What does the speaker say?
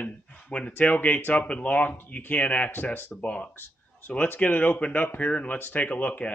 When the tailgate's up and locked, you can't access the box. So let's get it opened up here and let's take a look at it.